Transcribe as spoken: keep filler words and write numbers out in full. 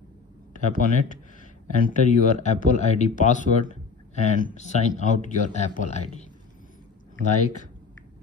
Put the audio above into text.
Tap on it, enter your Apple I D password and sign out your Apple I D. Like.